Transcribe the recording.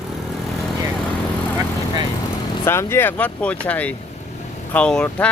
แยกวัดโพชัย สามแยกวัดโพชัย เข้าท